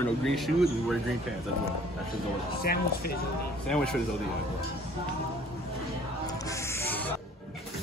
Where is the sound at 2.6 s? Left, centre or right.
Left.